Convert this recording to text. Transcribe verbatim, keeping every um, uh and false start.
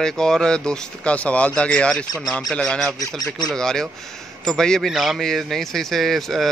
एक और दोस्त का सवाल था कि यार इसको नाम पे लगाना है, आप विसल पे क्यों लगा रहे हो? तो भाई अभी नाम ये नहीं सही से।